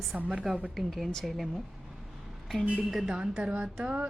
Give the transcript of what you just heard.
Summer కాబట్టి ఇంకేం చేయలేము. అండ్ ఇంకా దాని తర్వాత.